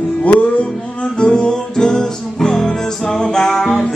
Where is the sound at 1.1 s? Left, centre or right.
Left.